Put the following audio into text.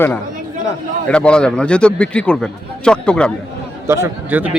না, এটা বলা যাবে না, যেহেতু বিক্রি করবেন চট্টগ্রামে। দর্শক, যেহেতু।